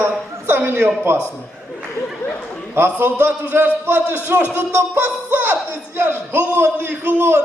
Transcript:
Це мені опасно. А солдат уже аж плаче, що ж тут опасатись, я ж голодний, холодний.